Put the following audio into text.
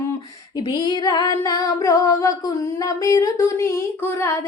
బీరాన బ్రోవకున్న బిరుదు నీకు రాదే.